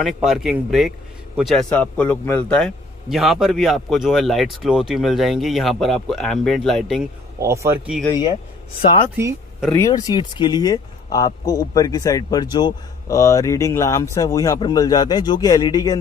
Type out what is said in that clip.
Parking brake, कुछ ऐसा आपको लुक मिलता है। यहाँ पर भी आपको जो है लाइट्स ग्लो होती हुई मिल जाएंगी। यहाँ पर आपको ambient lighting offer की गई है। साथ ही रियर सीट्स के लिए आपको ऊपर की साइड पर जो रीडिंग लैंप्स हैं वो यहाँ पर मिल जाते हैं, जो कि एलईडी के।